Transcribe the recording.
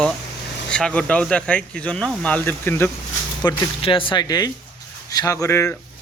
সাগরটাও দেখাই কি জন্য, মালদ্বীপ কিন্তু প্রত্যেকটা সাইডেই সাগরের।